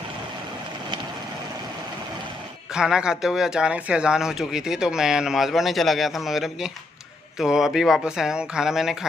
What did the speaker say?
खाना खाते हुए अचानक से अजान हो चुकी थी, तो मैं नमाज़ पढ़ने चला गया था मगरिब की, तो अभी वापस आया हूँ। खाना मैंने खा।